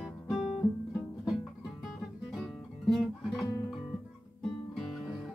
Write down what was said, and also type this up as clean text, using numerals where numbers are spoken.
(no speech)